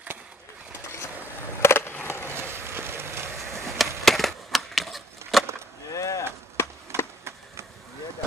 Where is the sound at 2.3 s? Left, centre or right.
Right.